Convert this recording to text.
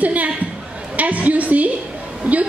Internet. As you see, you